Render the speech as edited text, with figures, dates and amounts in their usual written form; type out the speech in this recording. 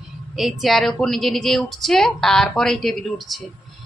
এই চেয়ারের উপর নিজে নিজেই উঠছে, তারপর এই টেবিলে উঠছে।